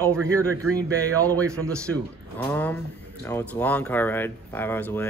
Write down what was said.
Over here to Green Bay, all the way from the Soo. No, it's a long car ride, 5 hours away.